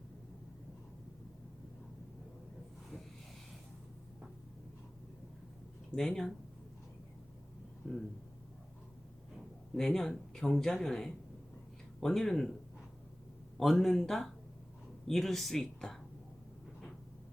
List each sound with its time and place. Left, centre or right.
6.0 s speech: centre
7.8 s a sound: centre
9.7 s speech: centre
13.6 s speech: centre